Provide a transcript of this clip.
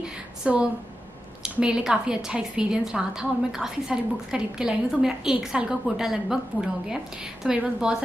सो मेरे लिए काफ़ी अच्छा एक्सपीरियंस रहा था और मैं काफ़ी सारी बुक्स खरीद के लाई हूँ। तो मेरा एक साल का कोटा लगभग पूरा हो गया है। तो मेरे पास बहुत।